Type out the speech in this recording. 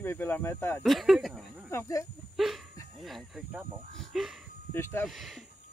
Veio pela metade. Não, porque... Não, o peixe tá bom. Peixe tá bom.